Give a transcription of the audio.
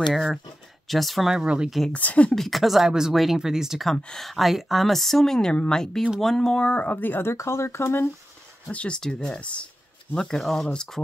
Wear just for my whirligigs because I was waiting for these to come. I'm assuming there might be one more of the other color coming. Let's just do this. Look at all those cool.